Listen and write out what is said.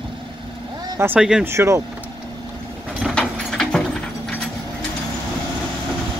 That's how you get him to shut up.